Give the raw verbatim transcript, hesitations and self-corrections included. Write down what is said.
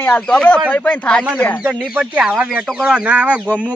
હાલતો. આપણે ફઈ ફઈ થાકી ગયા. સમજણ નહીં પડતી, આવા વેટો કરવા ના આવા ગોમો.